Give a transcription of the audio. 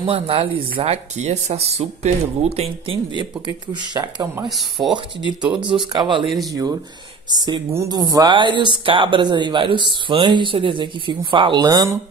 Vamos analisar aqui essa super luta e entender porque que o Shaka é o mais forte de todos os Cavaleiros de Ouro, segundo vários cabras aí, vários fãs de CDZ que ficam falando.